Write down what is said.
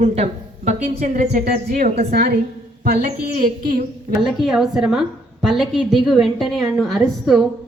ఉంటాం. బంకించంద్ర చటర్జీ ఒకసారి పల్లకి ఎక్కి, పల్లకి అవసరమా, పల్లకి దిగు వెంటనే అన్ను అరుస్తూ.